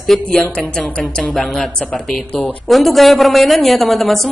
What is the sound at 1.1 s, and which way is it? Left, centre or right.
A woman's voice, centre.